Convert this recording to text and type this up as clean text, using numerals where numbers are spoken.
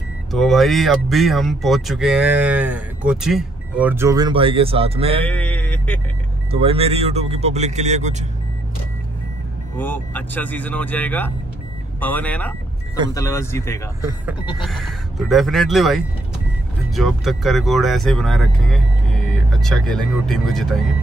तो भाई अब भी हम पहुंच चुके हैं कोची और जोबिन भाई के साथ में। तो भाई मेरी यूट्यूब की पब्लिक के लिए कुछ वो अच्छा सीजन हो जाएगा, पवन है ना, तमिल तलाईवास जीतेगा। तो डेफिनेटली भाई जो अब तक का रिकॉर्ड ऐसे ही बनाए रखेंगे कि अच्छा खेलेंगे और टीम को जिताएंगे।